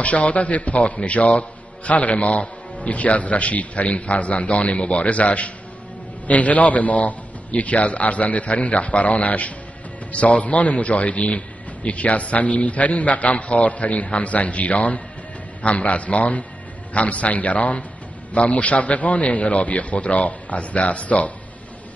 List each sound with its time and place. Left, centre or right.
0.0 s a man's voice: left